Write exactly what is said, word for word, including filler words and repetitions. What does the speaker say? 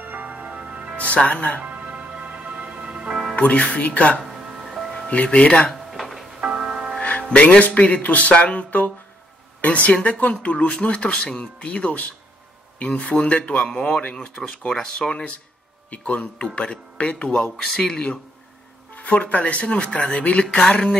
Sana, purifica, libera. Ven, Espíritu Santo, enciende con tu luz nuestros sentidos, infunde tu amor en nuestros corazones y con tu perpetuo auxilio fortalece nuestra débil carne.